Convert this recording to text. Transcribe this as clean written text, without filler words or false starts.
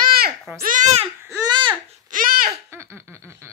Cross.